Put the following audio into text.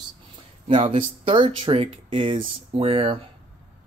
Now, this third trick is where